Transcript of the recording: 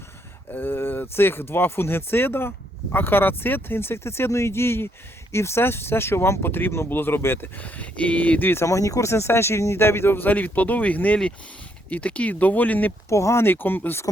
Цих два фунгицида, акарацид інсектицидної дії і все, що вам потрібно було зробити. І дивіться, Магнікур Сенсейшн, він йде взагалі від плодової гнилі. І такий доволі непоганий.